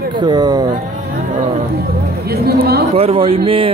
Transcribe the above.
Prvo ime.